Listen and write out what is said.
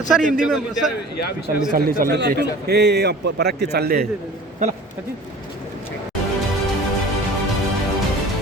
Sir, Hindi में sir. चालले चालले चालले ते. हे पराग, ते चालले. चला.